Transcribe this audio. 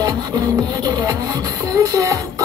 널 내게로.